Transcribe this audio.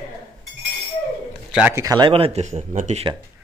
চা কি খালাই বানাইতেছে না তিশা?